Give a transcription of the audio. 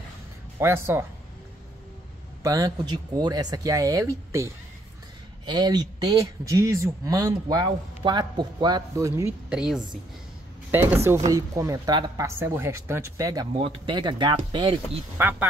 Olha só. Banco de couro, essa aqui é a LT. LT diesel manual 4x4 2013. Pega seu veículo como entrada, parcela o restante, pega moto, pega gato, periquito, papagaio.